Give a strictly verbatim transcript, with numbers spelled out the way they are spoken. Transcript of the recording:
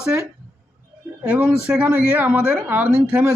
এবং সেখানে গিয়ে আমাদের আর্নিং থেমে।